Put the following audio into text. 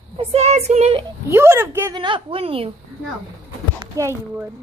I said ask him if you would have given up, wouldn't you? No. Yeah, you would.